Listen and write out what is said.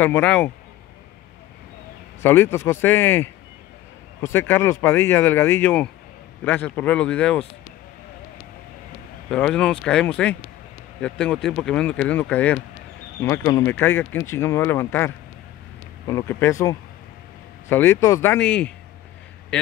Almorao. Saluditos, José. José Carlos Padilla Delgadillo. Gracias por ver los videos. Pero a veces no nos caemos, ¿eh? Ya tengo tiempo que me ando queriendo caer. Nomás que cuando me caiga, ¿quién chingado me va a levantar? Con lo que peso. Saluditos, Dani.